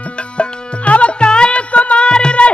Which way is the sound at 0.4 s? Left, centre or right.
Left.